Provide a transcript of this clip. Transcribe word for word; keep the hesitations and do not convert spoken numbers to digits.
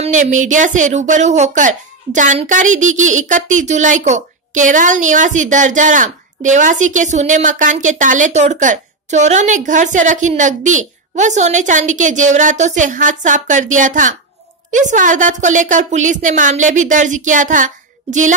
ने मीडिया से रूबरू होकर जानकारी दी कि इकतीस जुलाई को केरल निवासी दर्जाराम देवासी के सुने मकान के ताले तोड़कर चोरों ने घर से रखी नकदी व सोने चांदी के जेवरातों से हाथ साफ कर दिया था। इस वारदात को लेकर पुलिस ने मामले भी दर्ज किया था। जिला।